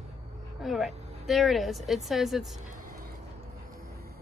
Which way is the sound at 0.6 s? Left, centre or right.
Centre.